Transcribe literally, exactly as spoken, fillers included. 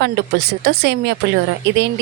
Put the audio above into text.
పండు పులుసుతో సేమియా పులిహోర. ఇదేంటి?